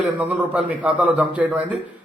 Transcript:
800 రూపాయలు మీ ఖాతాలో జమ చేయడం అయింది.